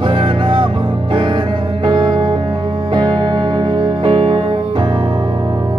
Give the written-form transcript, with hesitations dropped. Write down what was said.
नाम तेरा।